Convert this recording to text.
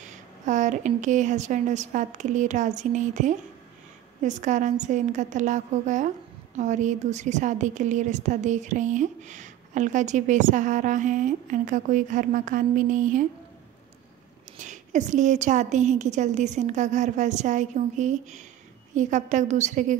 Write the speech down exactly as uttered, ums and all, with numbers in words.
और इनके हस्बैंड उस बात के लिए राज़ी नहीं थे, जिस कारण से इनका तलाक हो गया और ये दूसरी शादी के लिए रिश्ता देख रही हैं। अलका जी बेसहारा हैं, इनका कोई घर मकान भी नहीं है, इसलिए चाहती हैं कि जल्दी से इनका घर बस जाए, क्योंकि ये कब तक दूसरे के।